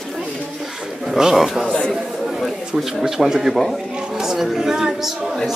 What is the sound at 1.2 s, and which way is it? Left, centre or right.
Speech, centre.